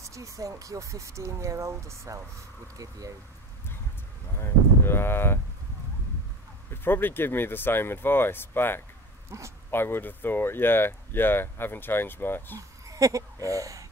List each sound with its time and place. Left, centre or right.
0.0 s speech: right
4.4 s speech: left
6.7 s speech: left
9.3 s speech: right
9.7 s speech: left
12.5 s speech: right